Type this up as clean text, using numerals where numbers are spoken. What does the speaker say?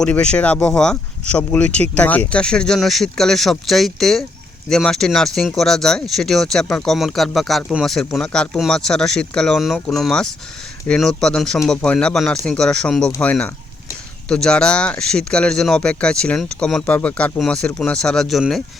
পরিবেশের আবহাওয়া সবগুলোই ঠিক থাকে। মাছ চাষের জন্য শীতকালে সবচাইতে যে মাছটি নার্সিং করা যায় সেটি হচ্ছে আপনার কমন কার্প বা কার্পু মাছের পোনা। কার্পু মাছ ছাড়া শীতকালে অন্য কোনো মাছ রেণু উৎপাদন সম্ভব হয় না বা নার্সিং করা সম্ভব হয় না। তো যারা শীতকালের জন্য অপেক্ষায় ছিলেন কমন কার্প বা কার্পু মাছের পোনা ছাড়ার জন্যে,